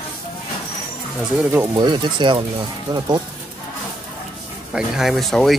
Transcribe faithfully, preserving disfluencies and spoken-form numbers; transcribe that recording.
Giữ được cái độ mới của chiếc xe còn rất là tốt. Bánh hai mươi sáu inch.